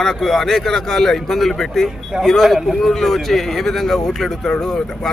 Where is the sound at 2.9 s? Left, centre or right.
Centre.